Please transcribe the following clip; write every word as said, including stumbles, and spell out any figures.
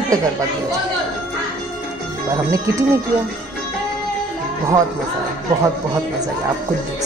पे गरबा किया जाता है। एक बार हमने किटी में किया, बहुत मज़ा आया, बहुत बहुत मज़ा आया। आप खुद देख।